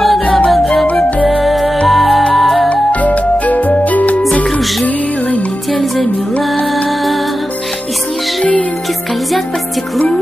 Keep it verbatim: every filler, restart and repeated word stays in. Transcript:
Закружила метель, замела, и снежинки скользят по стеклу.